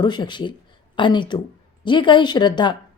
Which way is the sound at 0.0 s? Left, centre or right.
Centre.